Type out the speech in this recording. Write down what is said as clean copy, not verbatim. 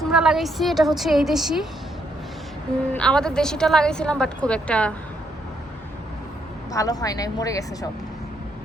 কুমড়া লাগাইছি, এটা হচ্ছে এই দেশি। আমাদের দেশিটা লাগাইছিলাম, বাট খুব একটা ভালো হয় নাই, মরে গেছে সব।